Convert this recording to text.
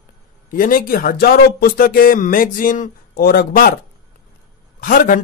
यानी कि हजारों पुस्तकें, मैगजीन और अखबार हर घंटे।